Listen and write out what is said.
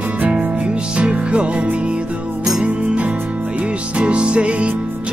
Used to call me the wind. I used to say.